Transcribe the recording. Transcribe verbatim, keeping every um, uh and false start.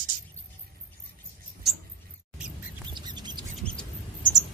(no speech)